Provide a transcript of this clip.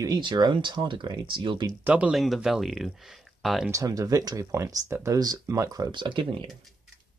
You eat your own tardigrades, you'll be doubling the value in terms of victory points that those microbes are giving you.